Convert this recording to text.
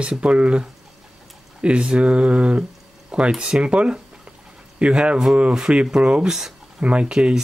Principle is quite simple. You have three probes, in my case.